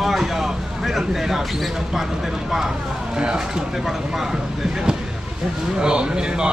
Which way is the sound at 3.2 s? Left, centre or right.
Centre.